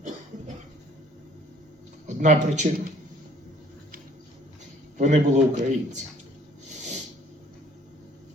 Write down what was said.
Одна причина. Вони були українці.